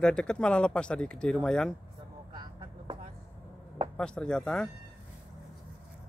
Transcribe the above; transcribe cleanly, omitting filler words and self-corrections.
Udah deket malah lepas tadi, gede lumayan. Udah mau keangkat lepas. Lepas ternyata.